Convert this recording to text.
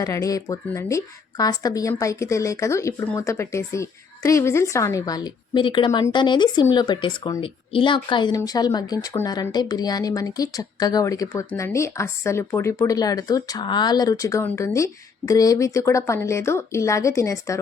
Ready అయిపోతుందండి. కాస్త బియ్యం పైకి తెలియకదు. ఇప్పుడు మూత పెట్టేసి 3 విజిల్స్ రానివ్వాలి. మీరు ఇక్కడ మంట అనేది సిమ్లో పెట్టేసుకోండి. ఇలా ఒక 5 నిమిషాలు మగ్గించుకున్నారంటే బిర్యానీ మనకి చక్కగా ఉడికిపోతుందండి. అస్సలు పొడి పొడిలాడుతూ చాలా రుచిగా ఉంటుంది. గ్రేవీతో కూడా పని లేదు, ఇలాగే తినేస్తారు.